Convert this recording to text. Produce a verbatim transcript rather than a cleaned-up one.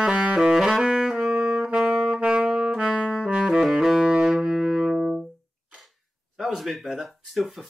That was a bit better. Still